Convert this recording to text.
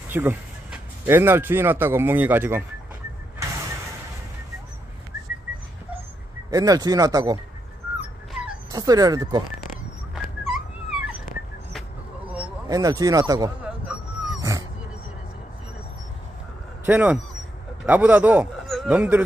지금 옛날 주인 왔다고 몽이가 지금 옛날 주인 왔다고 찻소리 하나 듣고 옛날 주인 왔다고. 쟤는 나보다도 놈들.